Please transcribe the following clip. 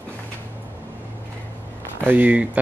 Are you